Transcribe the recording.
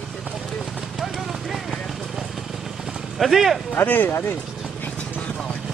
Vas-y. Allez, allez.